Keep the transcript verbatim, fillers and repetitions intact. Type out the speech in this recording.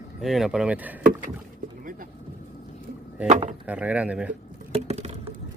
Hay una palometa. ¿Palometa? Eh, está re grande, mirá.